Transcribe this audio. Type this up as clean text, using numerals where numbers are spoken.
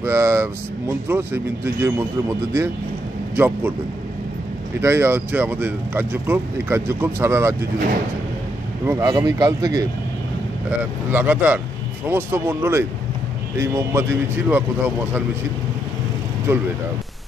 মন্ত্র, সেই মৃত্যুঞ্জয় মন্ত্রের মধ্যে দিয়ে জপ করবেন। এটাই হচ্ছে আমাদের কার্যক্রম। এই কার্যক্রম সারা রাজ্য জুড়ে চলছে এবং আগামীকাল থেকে লাগাতার সমস্ত মণ্ডলে এই মোমবাতি মিছিল বা কোথাও মশাল মিছিল চলবে। এটা।